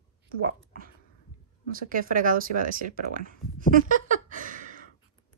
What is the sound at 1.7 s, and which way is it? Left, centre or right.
Speech, right.